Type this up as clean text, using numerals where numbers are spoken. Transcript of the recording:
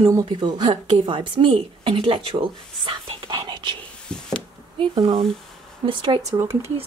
Normal people, gay vibes. Me, an intellectual, sapphic energy. Moving on. The straights are all confused.